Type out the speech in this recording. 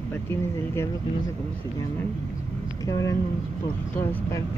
Patines del diablo, que no sé cómo se llaman, que ahora andan por todas partes.